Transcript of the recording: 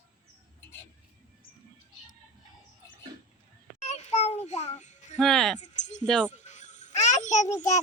হ্যাঁ, দাও।